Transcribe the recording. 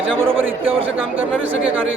माझ्याबरोबर इतक्या वर्ष काम करणारे सगळे कार्य.